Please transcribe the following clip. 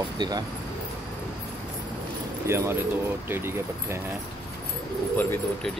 दिखाएं, ये हमारे दो टेडी के पट्टे हैं, ऊपर भी दो टेडी।